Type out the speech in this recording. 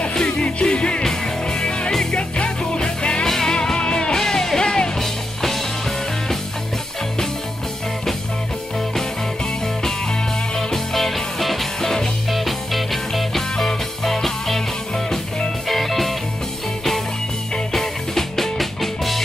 CBGB. I ain't got time for that now. Hey, hey.